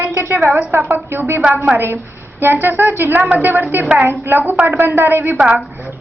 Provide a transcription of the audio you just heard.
बँकेचे व्यवस्थापक UB Waghmare यांच्यासह जिल्हा मध्यवर्ती बँक लघु पाटबंधारे विभाग.